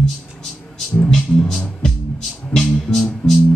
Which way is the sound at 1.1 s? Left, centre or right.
Centre.